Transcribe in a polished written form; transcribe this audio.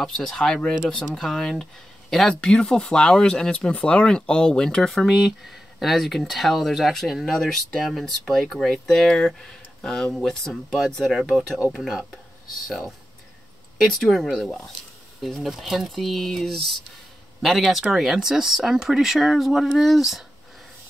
Hybrid of some kind. It has beautiful flowers, and it's been flowering all winter for me. And as you can tell, there's actually another stem and spike right there with some buds that are about to open up. So it's doing really well. Is Nepenthes madagascariensis, I'm pretty sure is what it is.